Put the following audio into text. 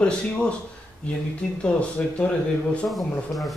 Expresivos y en distintos sectores del Bolsón, como lo fueron al